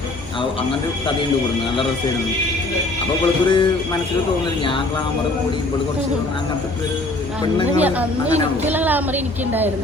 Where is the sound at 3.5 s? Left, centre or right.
Centre.